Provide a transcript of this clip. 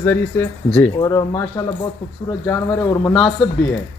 ज़रिए से। जी। और माशाल्लाह बहुत खूबसूरत जानवर है और मुनासिब भी है।